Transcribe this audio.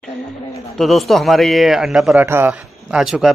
तो दोस्तों हमारे ये अंडा पराठा आ चुका है।